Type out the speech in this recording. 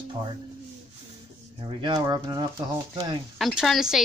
Part. Here we go. We're opening up the whole thing. I'm trying to say.